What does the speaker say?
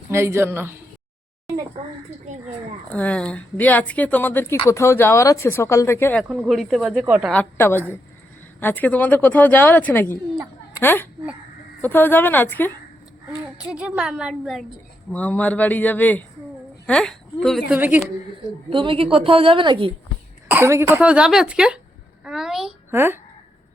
এই জন্য। হ্যাঁ, দিয়ে আজকে তোমাদের কি কোথাও যাওয়ার আছে সকাল থেকে? এখন ঘড়িতে বাজে কটা? 8টা বাজে। আজকে তোমাদের কোথাও যাওয়ার আছে নাকি? না। হ্যাঁ, কোথাও যাবে না আজকে? শুধু মামার বাড়ি। মামার বাড়ি যাবে? হ্যাঁ, তুমি কি কোথাও যাবে নাকি? তুমি কি কোথাও যাবে আজকে? আমি। হ্যাঁ।